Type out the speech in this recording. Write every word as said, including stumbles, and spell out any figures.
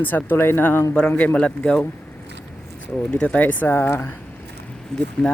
Sa tulay ng Barangay Malatgao. So dito tayo sa gitna.